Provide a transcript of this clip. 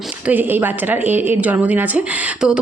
তো এই যে এই বাচ্চাটার এর জন্মদিন আছে। তো।